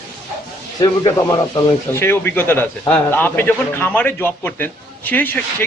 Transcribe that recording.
সেই অভিজ্ঞতা আমার আছে ইনশাল্লাহ। সেই অভিজ্ঞতাটা আছে। হ্যাঁ, আপনি যখন খামারে জব করতেন সেই।